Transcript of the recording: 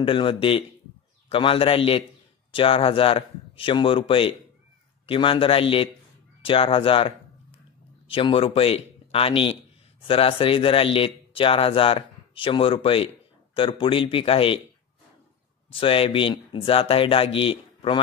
क्विंटलमध्ये कमाल दर आले 4100 रुपये, किमान दर आले 4100 रुपये आणि सरासरी दर आले 4100 रुपये. तर पुढील पीक आहे सोयाबीन, जात आहे डागी. प्रमाण.